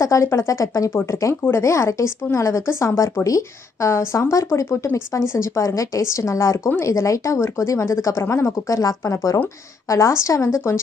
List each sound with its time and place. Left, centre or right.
0.0 s a woman's voice: left